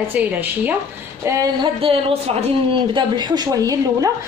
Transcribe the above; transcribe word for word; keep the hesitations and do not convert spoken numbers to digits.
اتاي العشية. آه لهاد الوصفة غادي نبدا بالحشوه هي الأولى.